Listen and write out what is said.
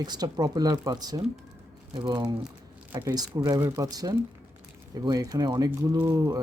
extra propeller পাচ্ছেন এবং একটা স্ক্রুড্রাইভার পাচ্ছেন এবং এখানে অনেকগুলো